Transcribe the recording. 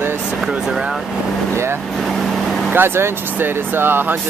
This to cruise around. Yeah. If you guys are interested, it's 100.